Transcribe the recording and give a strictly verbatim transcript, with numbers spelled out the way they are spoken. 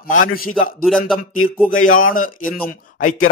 മാനുഷിക ദുരന്തം തീർക്കുകയാണ് എന്നും ഐക്യ.